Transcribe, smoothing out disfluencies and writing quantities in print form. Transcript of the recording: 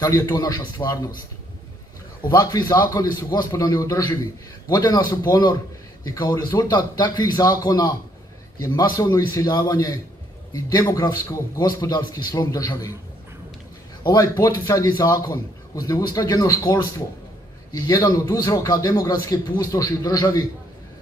Da li je to naša stvarnost? Ovakvi zakoni su, gospodo, neodrživi, vode nas u ponor i kao rezultat takvih zakona je masovno iseljavanje i demografsko-gospodarski slom države. Ovaj poticajni zakon uz neusklađeno školstvo je jedan od uzroka demografske pustoši u državi.